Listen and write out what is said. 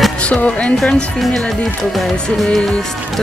So, entrance fee nila dito, guys, is